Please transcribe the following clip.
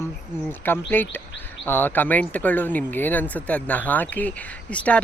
Complete ಕಮೆಂಟ್ಗಳು ನಿಮ್ಗೆ ಏನು ಅನಿಸುತ್ತೆ ಅದನ್ನ ಹಾಕಿ. ಇಷ್ಟ.